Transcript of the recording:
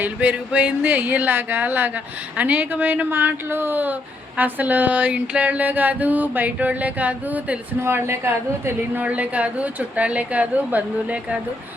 పెరిగిపోయింది, ఇలాగా అలాగా అనేకమైన మాటలు. అసలు ఇంట్లో వాళ్ళే కాదు, బయట వాళ్ళే కాదు, తెలిసిన వాళ్ళే కాదు, తెలియని వాళ్ళే కాదు, చుట్టాలే కాదు, బంధువులే కాదు.